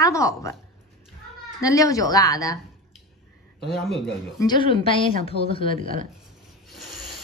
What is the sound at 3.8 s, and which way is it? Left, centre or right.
Speech, centre.